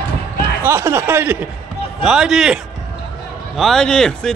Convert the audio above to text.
あ、ナイディナイディナイディ防い。